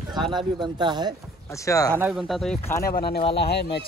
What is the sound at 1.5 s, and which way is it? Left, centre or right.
Speech, centre.